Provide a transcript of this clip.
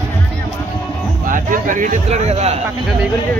పార్టీని పరిగెట్టిస్తున్నాడు కదా. మీ గురించి.